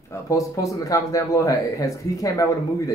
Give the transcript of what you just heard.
Post in the comments down below. Has he came out with a movie that